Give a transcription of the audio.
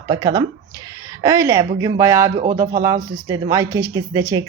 Bakalım. Öyle bugün bayağı bir oda falan süsledim. Ay keşke size çek.